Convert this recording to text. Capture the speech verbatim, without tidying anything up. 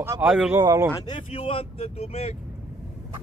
I will go alone. And if you want to make.